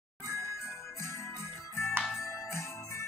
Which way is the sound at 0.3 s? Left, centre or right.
Left.